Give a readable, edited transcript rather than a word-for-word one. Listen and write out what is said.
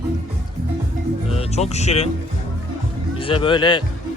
Çok şirin. Bize böyle.